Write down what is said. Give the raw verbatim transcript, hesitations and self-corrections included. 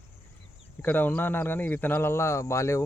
ఇక్కడ ఉన్నా అన్నారు కానీ ఈ విత్తనాలల్లా బాగాలేవు.